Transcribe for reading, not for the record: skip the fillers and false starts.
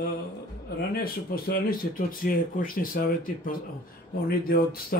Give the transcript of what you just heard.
Ranije su postojale institucije, kućni saveti, pa on ide od